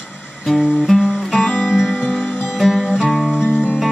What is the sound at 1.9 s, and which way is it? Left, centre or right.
Music, left.